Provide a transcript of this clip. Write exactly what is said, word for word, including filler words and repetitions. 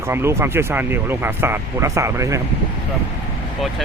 ความรู้ความเชี่ยวชาญเกี่ยวกับโลหะศาสตร์โหราศาสตร์มาเลยใช่ไหมครับ ครับ ก็ใช้